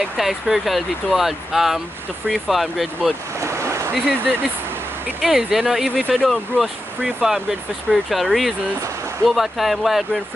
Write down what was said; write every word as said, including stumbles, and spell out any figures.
Tie spirituality towards um to freeform dreads, but this is the this it is, you know, even if you don't grow freeform dreads for spiritual reasons, over time while growing